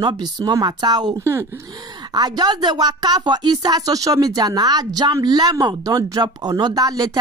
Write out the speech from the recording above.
No be small matter o. I just dey waka for inside social media na jam Lemon don drop another latest.